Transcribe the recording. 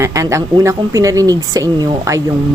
And ang una kong pinarinig sa inyo ay yung